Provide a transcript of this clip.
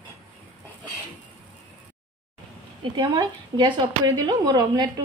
এতিয়া মই গেছ অফ কৰি দিলোঁ। মোৰ অমলেটটো।